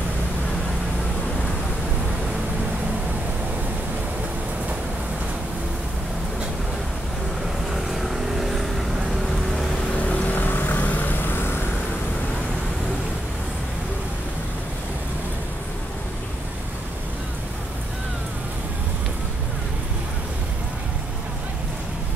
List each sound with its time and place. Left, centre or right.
7.7 s vehicle: centre
10.0 s vehicle: left